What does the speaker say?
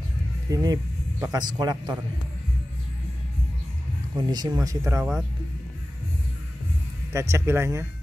Ini bekas kolektor nih. Kondisi masih terawat. Kita cek bilahnya.